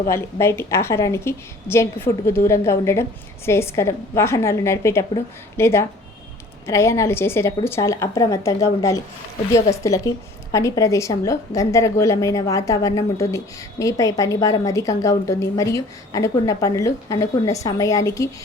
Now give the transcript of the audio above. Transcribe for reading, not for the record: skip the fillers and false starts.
బయటి ఆహారానికి, జంక్ ఫుడ్కు దూరంగా ఉండడం శ్రేయస్కరం. వాహనాలు నడిపేటప్పుడు లేదా ప్రయాణాలు చేసేటప్పుడు చాలా అప్రమత్తంగా ఉండాలి. ఉద్యోగస్తులకి పని ప్రదేశంలో గందరగోళమైన వాతావరణం ఉంటుంది. మీపై పనిభారం అధికంగా ఉంటుంది. మరియు అనుకున్న పనులు అనుకున్న సమయానికి.